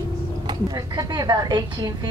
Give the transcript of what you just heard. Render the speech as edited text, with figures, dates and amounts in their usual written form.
It could be about 18 feet.